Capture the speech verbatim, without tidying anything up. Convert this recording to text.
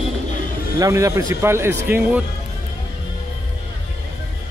La unidad principal es Kenwood.